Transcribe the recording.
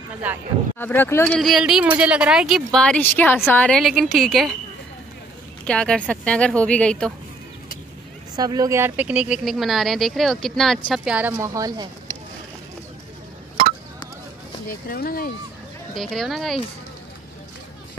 मज़ा आ गया। अब रख लो जल्दी जल्दी, मुझे लग रहा है कि बारिश के आसार हैं, लेकिन ठीक है क्या कर सकते हैं, अगर हो भी गई तो। सब लोग यार पिकनिक विकनिक मना रहे हैं, देख रहे हो कितना अच्छा प्यारा माहौल है। देख रहे हो ना गाइस, देख रहे हो ना गाइस।